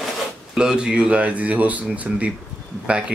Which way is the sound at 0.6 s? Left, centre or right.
Centre.